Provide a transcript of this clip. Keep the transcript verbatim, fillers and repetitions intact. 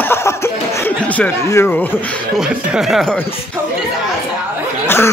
He said, ew. What the hell? Poke his ass out.